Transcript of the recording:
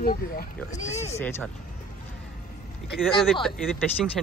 This is Sage Hall. ఇది testing.